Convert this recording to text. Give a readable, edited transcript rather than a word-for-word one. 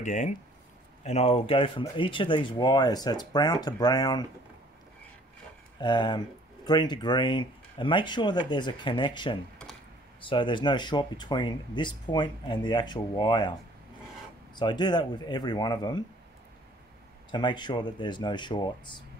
Again, and I'll go from each of these wires, so it's brown to brown, green to green, and make sure that there's a connection so there's no short between this point and the actual wire. So I do that with every one of them to make sure that there's no shorts.